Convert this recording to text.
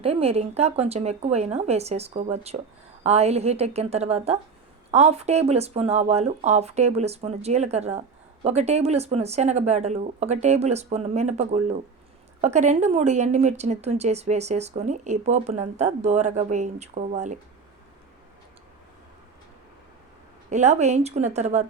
మీరు ఇంకా కొంచెం ఎక్కువైనా వేసేసుకోవచ్చు. ఆయిల్ హీట్ ఎక్కిన తర్వాత half table spoon ఆవాలు, half table spoon జీలకర్ర, 1 టేబుల్ స్పూన్ శనగబేడలు, 1 టేబుల్ స్పూన్ మినపగుళ్ళు, ఒక 2-3 ఎండుమిర్చిని తుంచేసి వేసేసుకొని ఈ పోపునంతా దోరగా వేయించుకోవాలి. ఇలా వేయించుకున్న తర్వాత.